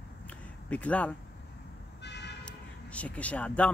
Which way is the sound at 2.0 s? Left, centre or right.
Left.